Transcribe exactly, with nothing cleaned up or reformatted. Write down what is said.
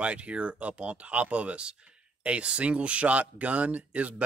Right here up on top of us. A single shot gun is better.